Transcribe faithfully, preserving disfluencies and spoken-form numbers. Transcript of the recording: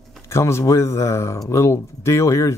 Comes with a little deal here.